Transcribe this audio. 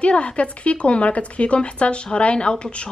راه كتكفيكم حتى لشهرين أو 3 شهور.